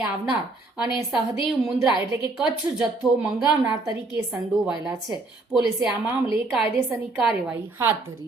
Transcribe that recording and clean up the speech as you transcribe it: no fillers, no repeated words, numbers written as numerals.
આવનાર અને સહદેવ મુન્દ્રા એટલે કે કચ્છ જથ્થો મંગાવનાર તરીકે સંડોવાયેલા છે. પોલીસે આ મામલે કાયદેસરની કાર્યવાહી હાથ ધરી.